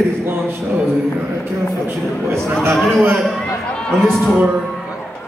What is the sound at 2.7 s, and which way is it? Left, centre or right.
Speech, centre.